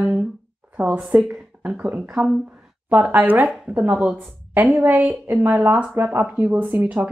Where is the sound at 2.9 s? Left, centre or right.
Centre.